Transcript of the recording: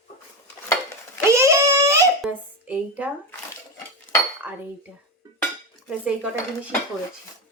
এই ব্যাস এইটা আর এইটা, ব্যাস এই কটা জিনিসই করেছি।